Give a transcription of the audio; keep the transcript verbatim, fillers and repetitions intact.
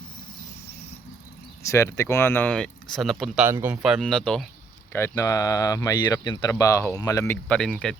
Swerte ko nga na sa napuntahan kong farm na to, kahit na mahirap yung trabaho, malamig pa rin kahit.